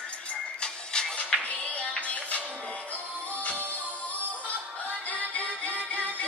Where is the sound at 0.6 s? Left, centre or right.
Centre.